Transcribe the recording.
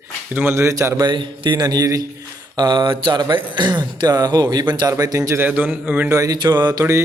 ही तुम्हाला दिसते 4 बाय 3 आणि ही 4 बाय, हो, ही पण 4 बाय 3चीच आहे. दोन विंडो आहे. ही थोडी.